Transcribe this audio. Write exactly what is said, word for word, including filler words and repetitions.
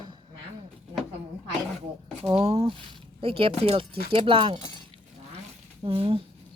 น้ำน้ำสมุนไพรมันหก อ๋อได้เก็บทีละสิเก็บล่าง ล้าง อืม